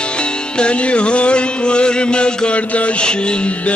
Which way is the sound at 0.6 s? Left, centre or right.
Left.